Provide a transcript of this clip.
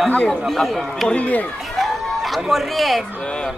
Ako bie. Ako rieng.